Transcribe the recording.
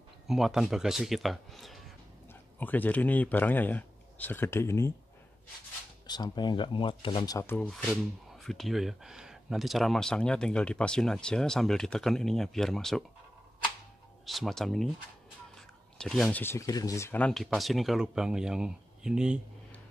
muatan bagasi kita. Oke, jadi ini barangnya ya, segede ini sampai nggak muat dalam satu frame video ya. Nanti cara masangnya tinggal dipasin aja sambil ditekan ininya biar masuk semacam ini. Jadi yang sisi kiri dan sisi kanan dipasin ke lubang yang ini.